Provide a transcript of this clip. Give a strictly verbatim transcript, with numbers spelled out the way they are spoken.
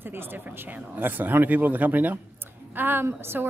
To these different channels. Excellent. How many people in the company now? Um, so we're